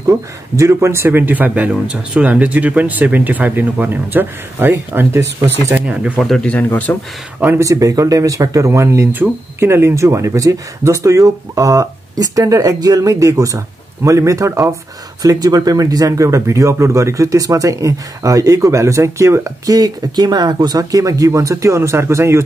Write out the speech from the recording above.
को 0.75 भ्यालु हुन्छ। सो हामीले 0.75 लिनुपर्ने हुन्छ है। अनि त्यसपछि चाहिँ हामीले फर्दर डिजाइन गर्छौँ। अनि पछि vehicle damage factor 1 लिन्छु। किन लिन्छु भनेपछि जस्तो यो स्ट्यान्डर्ड एक्जियलमै दिएको छ, मैले method of flexible payment डिजाइनको एउटा भिडियो अपलोड गरेको छु, त्यसमा चाहिँ ए को भ्यालु चाहिँ केमा आएको छ, केमा गिभन छ, त्यो अनुसारको चाहिँ यो।